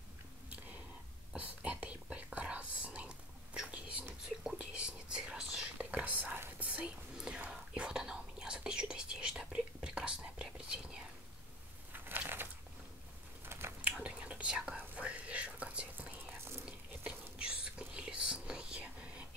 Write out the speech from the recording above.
С этой прекрасной чудесницей, кудесницей, расшитой красавицей. И вот она у меня за 1200, я считаю, прекрасное приобретение. Вот у нее тут всякая вышивка, цветные, этнические, лесные.